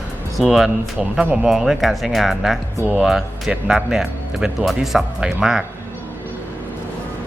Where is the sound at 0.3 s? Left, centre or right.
Centre.